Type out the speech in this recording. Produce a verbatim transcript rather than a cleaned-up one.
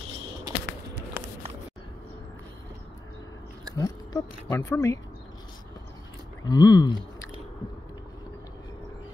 One for me. Mmm.